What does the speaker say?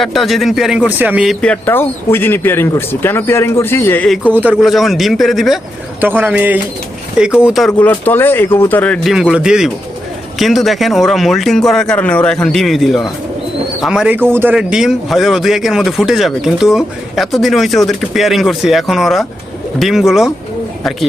পেয়ারটা যেদিন পেয়ারিং করছি আমি এই পেয়ারটাও ওই দিনই পেয়ারিং করছি। কেন পেয়ারিং করছি? যে এই কবুতরগুলো যখন ডিম পেরে দিবে তখন আমি এই কবুতরগুলোর তলে এই কবুতরের ডিমগুলো দিয়ে দিব। কিন্তু দেখেন ওরা মোল্টিং করার কারণে ওরা এখন ডিমই দিল না। আমার এই কবুতরের ডিম হয়তো দুই একের মধ্যে ফুটে যাবে, কিন্তু এতদিন হয়েছে ওদেরকে পেয়ারিং করছি, এখন ওরা ডিমগুলো আর কি।